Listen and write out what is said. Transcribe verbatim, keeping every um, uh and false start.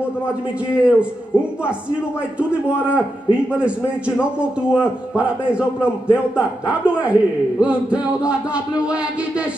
Não admite erros, um vacilo, vai tudo embora. Infelizmente não pontua. Parabéns ao plantel da W R. Plantel da W R.